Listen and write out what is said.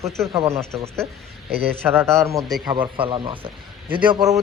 প্রচুর খাবার নষ্ট করছে। এই যে সারাটার মধ্যে খাবার ফেলানো আছে। যদিও পরবর্তী।